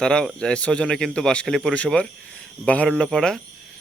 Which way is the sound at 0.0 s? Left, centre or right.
Centre.